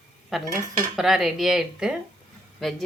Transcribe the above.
பாருங்கள், சூப்பராக ரெடி ஆகிடுது. வெஜ்ஜு.